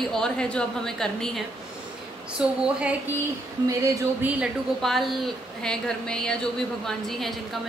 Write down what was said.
और है जो अब हमें करनी है। सो वो है कि मेरे जो भी लड्डू गोपाल हैं घर में या जो भी भगवान जी हैं जिनका मैं